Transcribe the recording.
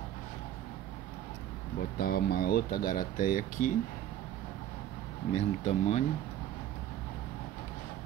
Botar uma outra garateia aqui, mesmo tamanho.